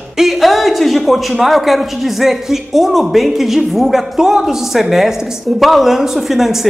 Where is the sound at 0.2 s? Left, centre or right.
Centre.